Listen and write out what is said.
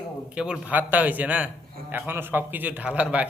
কেবল ভাতটা হয়েছে না, এখনো সবকিছু ঢালার বাকি।